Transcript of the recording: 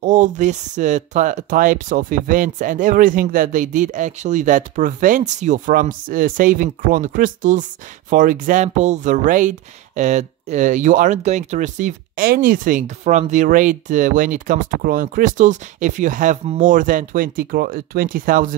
All these types of events and everything that they did actually that prevents you from saving Chronocrystals. For example, the raid, you aren't going to receive anything from the raid when it comes to Chronocrystals if you have more than 20,000.